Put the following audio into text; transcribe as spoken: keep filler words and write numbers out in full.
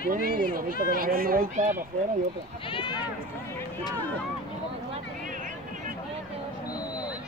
Y en el momento que baje al noventa, para afuera y otra.